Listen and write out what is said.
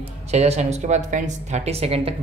Suggestion. उसके बाद friends 30 second तक।